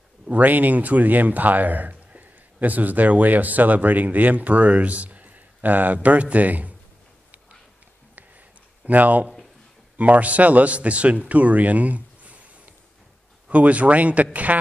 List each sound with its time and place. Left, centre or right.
0.3 s a man's voice: right
8.8 s a man's voice: right
13.5 s a man's voice: right